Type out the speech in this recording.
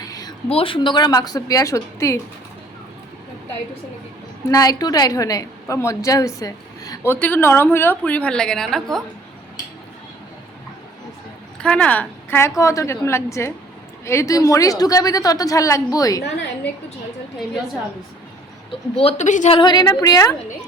বহুত সুন্দর করে মাখছো পিয়া, সত্যি। টাইট হচ্ছে নাকি? না, একটু টাইট হয় নাই, পুরো মজা হয়েছে। অতিরিক্ত নরম হলেও পুরি ভাল লাগে না, না কো? খা না, খায় ক তোর কিরকম লাগছে। এই তুই মরিচ ঢুকাবি তো তোর তো ঝাল লাগবেই। না না, এমনি একটু ঝাল ঝাল ঠিক আছে। তো বহুত তো বেশি ঝাল হয়নি না প্রিয়া?